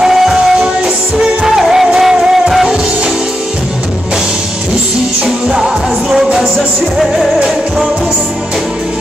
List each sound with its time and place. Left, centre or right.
0.0 s music: centre
0.6 s music: centre
1.5 s music: centre
5.2 s music: centre